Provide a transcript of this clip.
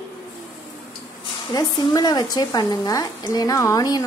இதை சிம்மில் வச்சே பண்ணுங்கள், இல்லைன்னா ஆனியன்.